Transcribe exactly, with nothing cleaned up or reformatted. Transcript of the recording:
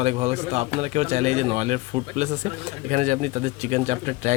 অনেক ভালো লাগছে। তো আপনারা কেউ চাইলে এই যে নড়াইলের ফুড প্লেস আছে, এখানে যে আপনি তাদের চিকেন চাপটা ট্রাই।